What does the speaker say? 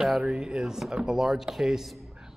Battery is a large case.